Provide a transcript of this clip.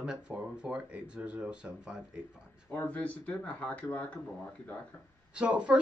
At 414-800-7585. Or visit them at hockeylockermilwaukee.com. So first